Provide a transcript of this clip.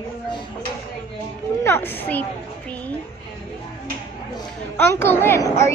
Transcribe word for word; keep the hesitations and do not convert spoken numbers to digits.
I'm not sleepy. Uncle Lin, are